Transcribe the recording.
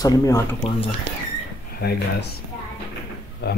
Salimia watu kwanza. Hi guys.